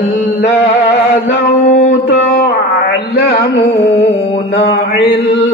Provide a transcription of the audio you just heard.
كلا لو تعلمون علم.